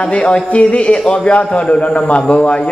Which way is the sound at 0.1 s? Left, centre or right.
Left.